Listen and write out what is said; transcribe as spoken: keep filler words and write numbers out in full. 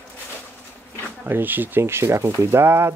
A gente tem que chegar com cuidado.